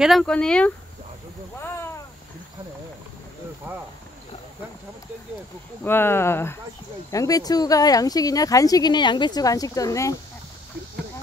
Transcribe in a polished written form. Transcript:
계란 꺼내요? 와, 양배추가 양식이냐? 간식이네. 양배추 간식 졌네.